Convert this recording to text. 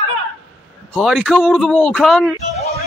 Harika vurdu Volkan.